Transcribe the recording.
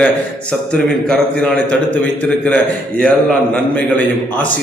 சத்துருவின் கரத்தினாலே தடுத்து வைத்திருக்கிற எல்லா நன்மைகளையும்.